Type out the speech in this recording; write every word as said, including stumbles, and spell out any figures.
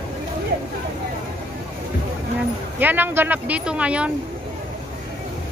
Yan. Yan ang ganap dito ngayon.